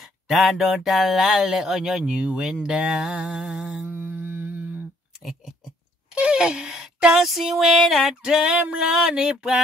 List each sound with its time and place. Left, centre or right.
0.3 s speech: centre
3.8 s humming: right
6.1 s speech: centre
7.2 s music: centre
8.2 s speech: centre